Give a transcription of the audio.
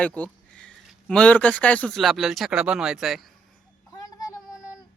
ऐकू मयूर, कसं काय सुचलं आपल्याला छकडा बनवायचा आहे? खोंड झालं म्हणून.